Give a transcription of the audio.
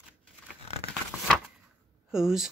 Who's